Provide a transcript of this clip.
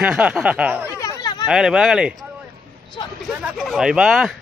Hágale, pues, hágale. Ahí va.